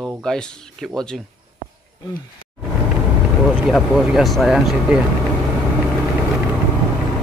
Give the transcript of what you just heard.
So guys, keep watching. पहुंच गया, पहुंच गया सायांग सिटी।